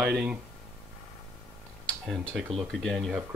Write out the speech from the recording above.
Lighting, and take a look again. You have